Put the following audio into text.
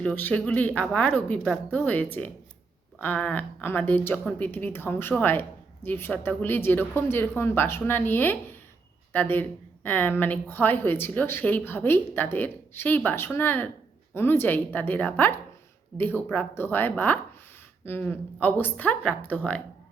সেগুলি আবার অভিব্যক্ত হয়েছে। আমাদের যখন পৃথিবী ধ্বংস হয়, জীবসত্তাগুলি যেরকম যেরকম বাসনা নিয়ে তাদের মানে ক্ষয় হয়েছিল, সেইভাবেই তাদের সেই বাসনার অনুযায়ী তাদের আবার দেহ প্রাপ্ত হয় বা অবস্থা প্রাপ্ত হয়।